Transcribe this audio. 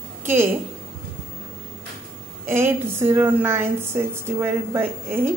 K 8096 divided by 8.